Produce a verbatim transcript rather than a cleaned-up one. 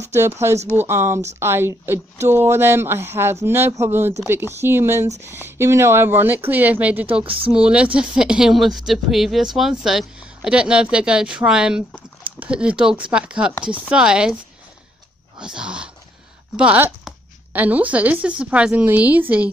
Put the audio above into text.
The opposable arms. I adore them. I have no problem with the bigger humans, even though ironically they've made the dog smaller to fit in with the previous one, so I don't know if they're going to try and put the dogs back up to size. But, and also this is surprisingly easy.